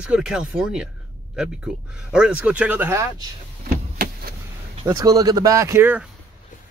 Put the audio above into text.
Let's go to California. That'd be cool. All right, let's go check out the hatch. Let's go look at the back here.